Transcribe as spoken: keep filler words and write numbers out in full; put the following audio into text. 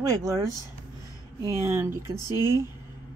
Wigglers, and you can see.